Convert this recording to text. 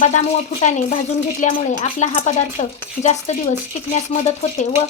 बदाम व फुटाणे भाजून घेतल्यामुळे आपला हा पदार्थ जास्त दिवस टिकण्यास मदत होते व.